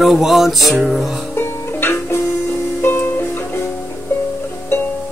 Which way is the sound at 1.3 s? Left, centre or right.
Left.